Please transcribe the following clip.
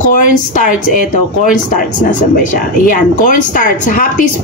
Cornstarch. Ito, cornstarch. Nasa ba siya? Ayan, cornstarch. Half teaspoon.